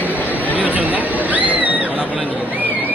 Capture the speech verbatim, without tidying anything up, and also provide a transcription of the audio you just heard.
சொல்லி வச்சுருந்தோம். பலாப்பழம் இன்றைக்கி.